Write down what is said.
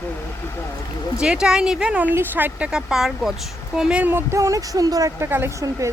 যেটাই নেবেন অনলি 60 টাকা পার গজ। কমের মধ্যে অনেক সুন্দর একটা কালেকশন পেয়ে।